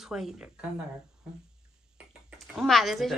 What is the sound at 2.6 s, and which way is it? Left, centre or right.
Speech, centre.